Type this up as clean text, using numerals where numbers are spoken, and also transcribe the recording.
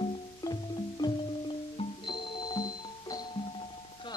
(no speech)